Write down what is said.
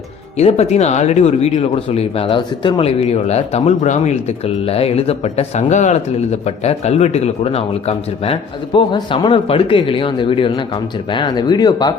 இதை பற்றி நான் ஆல்ரெடி ஒரு வீடியோவில் கூட சொல்லியிருப்பேன். அதாவது சித்தர்மலை வீடியோவில் தமிழ் பிராமி எழுத்துக்களில் எழுதப்பட்ட சங்க காலத்தில் எழுதப்பட்ட கல்வெட்டுகளை கூட நான் உங்களுக்கு காமிச்சிருப்பேன். அது போக சமணர் படுக்கைகளையும் அந்த வீடியோவில் நான் காமிச்சிருப்பேன். அந்த வீடியோ பார்க்க